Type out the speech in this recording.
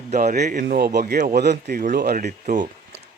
ಎನ್ನುವ ಬಗ್ಗೆ ವದಂತಿಗಳು ಹರಡಿತ್ತು.